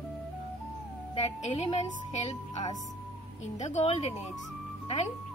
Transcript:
That elements help us in the golden age and